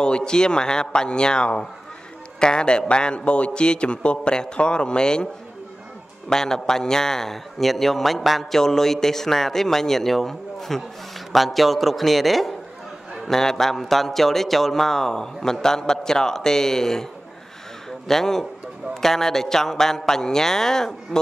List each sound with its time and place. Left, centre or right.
0.0 s a man's voice: centre